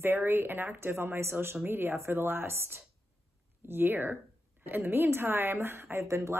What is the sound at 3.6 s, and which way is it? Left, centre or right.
A woman's voice, right.